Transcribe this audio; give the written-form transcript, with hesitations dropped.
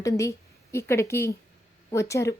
అంటుంది, ఇక్కడికి వచ్చారు.